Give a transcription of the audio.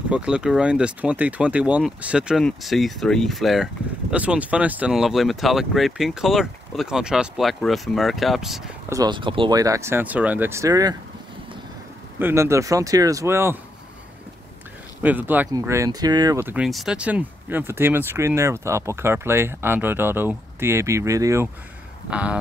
Quick look around this 2021 Citroen C3 Flair. This one's finished in a lovely metallic grey paint colour with a contrast black roof and mirror caps, as well as a couple of white accents around the exterior. Moving into the front here as well, we have the black and grey interior with the green stitching, your infotainment screen there with the Apple CarPlay, Android Auto, DAB radio, and